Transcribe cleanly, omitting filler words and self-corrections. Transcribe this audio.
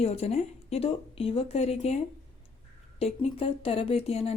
ಯೋಜನೆ ಇದು ಯುವಕರಿಗೆ ಟೆಕ್ನಿಕಲ್ ತರಬೇತಿಯನ್ನು.